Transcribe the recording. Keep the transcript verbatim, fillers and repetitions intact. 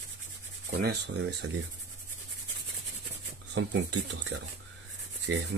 Con eso debe salir. Son puntitos, claro. Si es